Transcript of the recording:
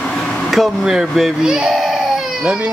Come here, baby. Let me.